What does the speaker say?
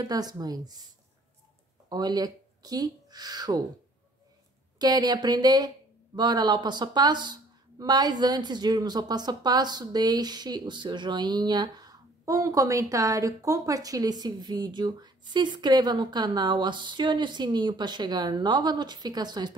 Das Mães. Olha que show! Querem aprender? Bora lá ao passo a passo? Mas antes de irmos ao passo a passo, deixe o seu joinha, um comentário, compartilhe esse vídeo, se inscreva no canal, acione o sininho para chegar novas notificações.